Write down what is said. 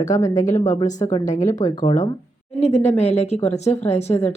എന്തെങ്കിലും ബബിൾസൊക്കെ ഉണ്ടെങ്കിൽ പോയിക്കോളും. ഇനി ഇതിന്റെ മേലേക്ക് കുറച്ച് ഫ്രൈ ചെയ്തെടുത്ത